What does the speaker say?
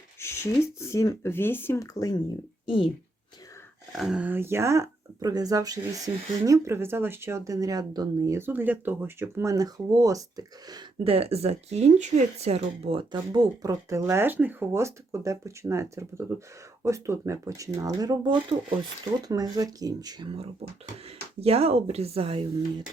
6, 7, 8 клинів. І я, пров'язавши 8 клинів, пров'язала ще один ряд донизу, для того, щоб у мене хвостик, де закінчується робота, був протилежний хвостику, де починається робота. Ось тут ми починали роботу, ось тут ми закінчуємо роботу. Я обрізаю нитку.